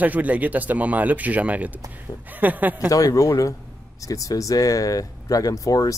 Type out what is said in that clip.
À jouer de la guitare à ce moment-là, puis j'ai jamais arrêté. Guitar Hero, là, est-ce que tu faisais Dragon Force?